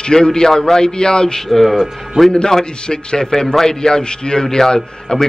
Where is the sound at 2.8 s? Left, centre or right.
Left.